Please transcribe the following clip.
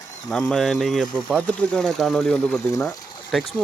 நம்ம நீங்கள் இப்போ பார்த்துட்ருக்கான காணொலி வந்து பார்த்திங்கன்னா டெக்ஸ்மோ.